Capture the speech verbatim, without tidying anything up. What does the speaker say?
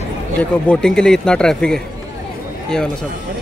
देखो, बोटिंग के लिए इतना ट्रैफिक है ये वाला सब।